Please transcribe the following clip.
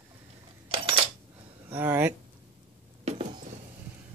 Alright.